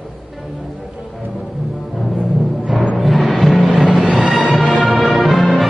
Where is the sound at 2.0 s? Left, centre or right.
Centre.